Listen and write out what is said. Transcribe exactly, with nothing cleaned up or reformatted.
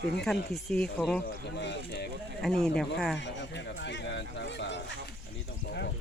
เป็นขั้นที่สี่ของ อันนี้เดี๋ยวค่ะ นะครับให้กับทีมงานช้างป่า อันนี้ต้องขอขอบ